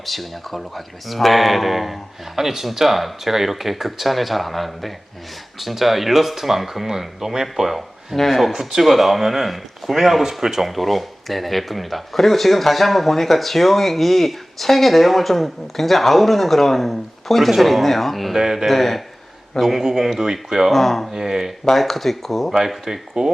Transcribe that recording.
없이 그냥 그걸로 가기로 했습니다. 네, 네. 아니 진짜 제가 이렇게 극찬을 잘 안 하는데 진짜 일러스트만큼은 너무 예뻐요. 네. 그래서 굿즈가 나오면은 구매하고 싶을 정도로 네네. 예쁩니다. 그리고 지금 다시 한번 보니까 지용이 이 책의 내용을 좀 굉장히 아우르는 그런 포인트들이 그렇죠. 있네요. 네, 네. 네. 농구공도 있고요. 예, 마이크도 있고. 마이크도 있고.